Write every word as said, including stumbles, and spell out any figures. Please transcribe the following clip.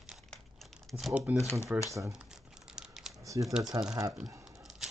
Let's open this one first then. See if that's how it happened.